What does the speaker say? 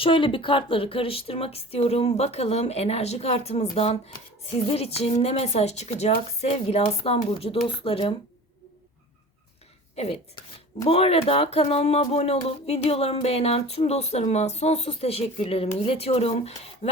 Şöyle bir kartları karıştırmak istiyorum. Bakalım enerji kartımızdan sizler için ne mesaj çıkacak sevgili Aslan Burcu dostlarım. Evet. Bu arada kanalıma abone olup videolarımı beğenen tüm dostlarıma sonsuz teşekkürlerimi iletiyorum.